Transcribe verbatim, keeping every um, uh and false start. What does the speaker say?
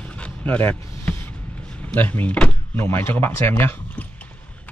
Rất là đẹp. Đây, mình nổ máy cho các bạn xem nhé.